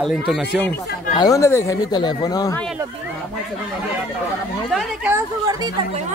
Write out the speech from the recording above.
La entonación. ¿A dónde dejé mi teléfono? ¿Dónde quedó su gordita? Pues?